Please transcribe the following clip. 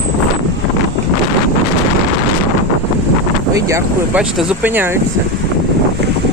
Ой, дякую. Бачите, зупиняються.